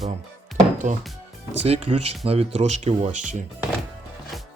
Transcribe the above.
Тобто цей ключ навіть трошки важчий.